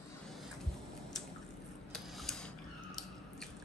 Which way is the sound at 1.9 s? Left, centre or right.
Centre.